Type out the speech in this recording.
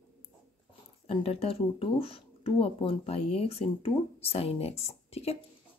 Under the root of 2 upon pi x into sine x, ठीक है।